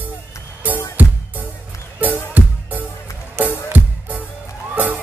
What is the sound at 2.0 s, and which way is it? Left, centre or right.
Music, right.